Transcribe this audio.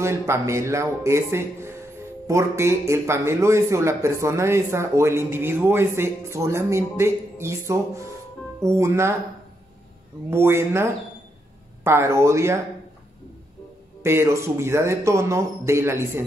El Pamela ese, porque el Pamelo ese o la persona esa o el individuo ese solamente hizo una buena parodia, pero subida de tono de la licenciada.